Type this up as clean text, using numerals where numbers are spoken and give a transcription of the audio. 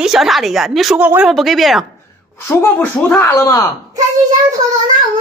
你笑啥哩个？你树果为什么不给别人？树果不输他了吗？他就想偷偷拿我。